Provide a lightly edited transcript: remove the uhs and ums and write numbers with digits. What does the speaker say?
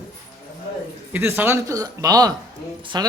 ఇది సడన్ బావా, సడన్.